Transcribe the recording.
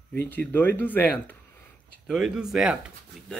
22.200. 22.200.